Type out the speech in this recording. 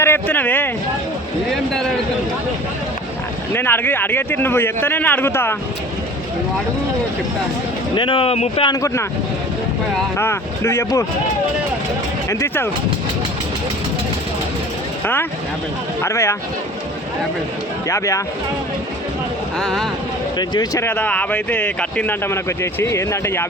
చెప్తున్నావే? ఏం ధర అడుగుతున్నావు? నేను అడిగే తీరు నువ్వు చెప్తా, నేను అడుగుతా. నువ్వు అడుగు, చెప్తా. నేను 30 అనుకుంటున్నా. నువ్వు చెప్పు, ఎంత ఇస్తావు? ఆ? 60యా? 50. 50యా? నేను చూసారు కదా, 50 అయితే కట్టిందంట మనకు వచ్చేసి. ఏంటంటే 50.